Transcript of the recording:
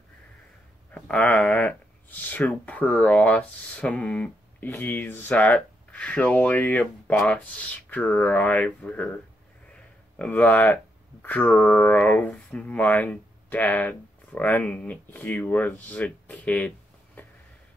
Super awesome. He's actually a bus driver that drove my dad when he was a kid.